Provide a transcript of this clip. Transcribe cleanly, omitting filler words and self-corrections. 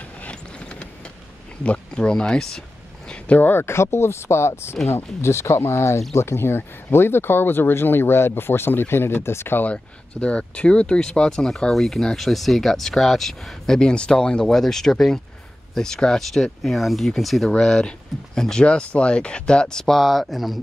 Look real nice. There are a couple of spots, and I just caught my eye looking here. I believe the car was originally red before somebody painted it this color. So there are 2 or 3 spots on the car where you can actually see it got scratched, maybe installing the weather stripping. They scratched it and you can see the red. And just like that spot, and I'm